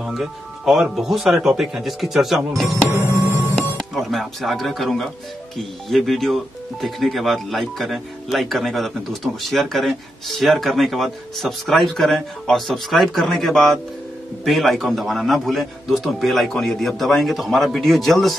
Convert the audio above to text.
होंगे और बहुत सारे टॉपिक हैं जिसकी चर्चा हम लोग नेक्स्ट वीडियो में करेंगे। और मैं आपसे आग्रह करूंगा कि ये वीडियो देखने के बाद लाइक करें, लाइक करने के बाद अपने दोस्तों को शेयर करें, शेयर करने के बाद सब्सक्राइब करें और सब्सक्राइब करने के बाद बेल आइकॉन दबाना ना भूलें। दोस्तों बेल आइकॉन यदि आप दबाएंगे तो हमारा वीडियो जल्द से